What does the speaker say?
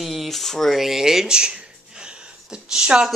The fridge, the chocolate.